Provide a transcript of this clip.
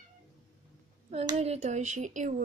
Она летающая, и вот.